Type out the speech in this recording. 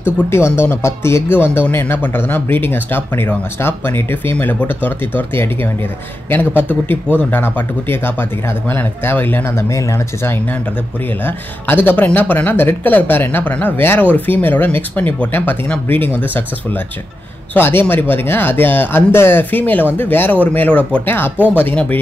10 குட்டி வந்தோடனே, 10 எக்கு வந்தோடனே என்ன பண்ணுறதுனா ப்ரீடிங்கை ஸ்டாப் பண்ணிடுவாங்க. ஸ்டாப் பண்ணிவிட்டு ஃபீமேலை போட்டு துரத்தி துரத்தி அடிக்க வேண்டியது. எனக்கு 10 குட்டி போதும்டா, நான் 10 குட்டியை காப்பாற்றிக்கிறேன், அதுக்கு மேலே எனக்கு தேவையில்லைன்னு அந்த மேல் நினச்சிச்சா என்னன்றது புரியலை. அதுக்கப்புறம் என்ன பண்ணேன்னா அந்த ரெட் கலர் பேர் என்ன பண்ணேன்னா வேறு ஒரு ஃபீமேலோட மிக்ஸ் பண்ணி போட்டேன். பார்த்தீங்கன்னா ப்ரீடிங் வந்து சக்ஸஸ்ஃபுல் ஆச்சு. ஸோ அதே மாதிரி பார்த்தீங்கன்னா அது அந்த ஃபீமேலை வந்து வேறு ஒரு மேலோட போட்டேன். அப்போவும் பார்த்தீங்கன்னா ப்ரீடிங்.